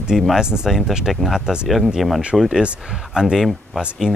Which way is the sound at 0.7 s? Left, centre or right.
Centre.